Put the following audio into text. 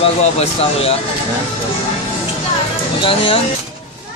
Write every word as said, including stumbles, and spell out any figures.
Bago basta kuya. Magkano yan?